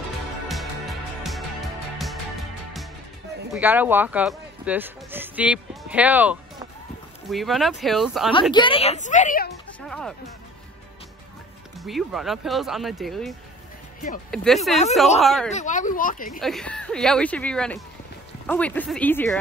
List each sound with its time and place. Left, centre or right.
0.5 s music: centre
3.5 s speech: centre
8.5 s speech: centre
9.8 s music: centre
11.8 s speech: centre
14.3 s speech: centre
15.5 s speech: left
16.3 s speech: centre